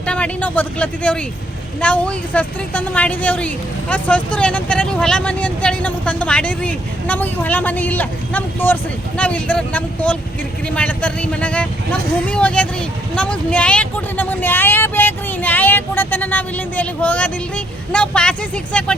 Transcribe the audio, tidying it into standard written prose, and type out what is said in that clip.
ಮಾಡಿ ನಾವು ಬದುಕ್ಲತ್ತಿದೇವ್ರಿ. ನಾವು ಈಗ ಸಸ್ತ್ರಿಗೆ ತಂದು ಮಾಡಿದೇವ್ರಿ. ಆ ಸಸ್ತರು ಏನಂತಾರೆ, ನೀವು ಹೊಲ ಮನೆ ಅಂತೇಳಿ ನಮ್ಗೆ ತಂದು ಮಾಡಿರ್ರಿ. ನಮಗೆ ಈಗ ಹೊಲ ಮನೆ ಇಲ್ಲ, ನಮ್ಗೆ ತೋರ್ಸ್ರಿ. ನಾವು ಇಲ್ದ್ರ ನಮ್ಗೆ ತೋಲ್ ಕಿರಿಕಿರಿ ಮಾಡ್ಲತ್ತಾರ್ರಿ ಮನ್ಯಾಗ. ನಮ್ಮ ಭೂಮಿ ಹೋಗ್ಯದ್ರಿ. ನಮಗೆ ನ್ಯಾಯ ಕೊಡ್ರಿ, ನಮಗೆ ನ್ಯಾಯ ಬೇಕ್ರಿ. ನ್ಯಾಯ ಕೊಡತನ ನಾವು ಇಲ್ಲಿಂದ ಎಲ್ಲಿಗೆ ಹೋಗೋದಿಲ್ರಿ. ನಾವು ಪಾಸಿ ಶಿಕ್ಷೆ.